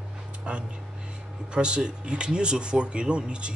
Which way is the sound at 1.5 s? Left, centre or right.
Centre.